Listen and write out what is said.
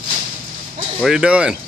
What are you doing?